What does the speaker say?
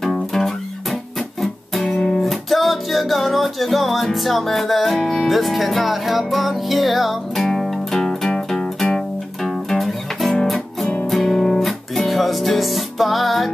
Don't you go and tell me that this cannot happen here. Because despite